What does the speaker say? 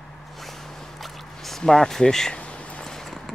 Smart fish.